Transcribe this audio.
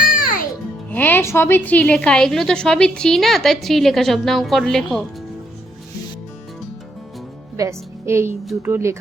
হ্যাঁ, সবই 3 লেখা, এগুলো তো সবই 3 না, তাই 3 লেখা সব। নাও কর, লেখো। ব্যাস, এই দুটো লেখা।